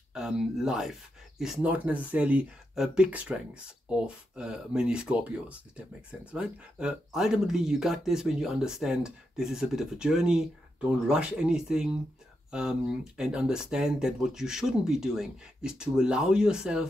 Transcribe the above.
life is not necessarily a big strength of many Scorpios, if that makes sense, right? Ultimately, you got this when you understand this is a bit of a journey. Don't rush anything, and understand that what you shouldn't be doing is to allow yourself